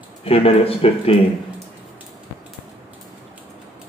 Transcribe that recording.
2 minutes 15.